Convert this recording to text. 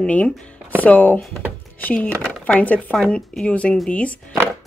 Name, so she finds it fun using these.